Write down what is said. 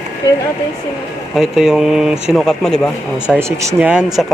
Yun ata yung sinukat. Oh, ito yung sinukat mo, di ba? Oh, size 6 niyan, saka